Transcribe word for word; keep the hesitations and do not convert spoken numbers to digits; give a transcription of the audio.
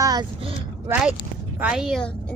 Guys, right, right here.